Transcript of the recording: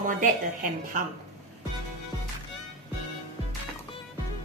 Model 的 hand pump。